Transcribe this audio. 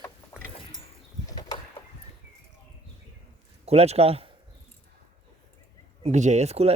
Kuleczka. Gdzie jest kuleczka?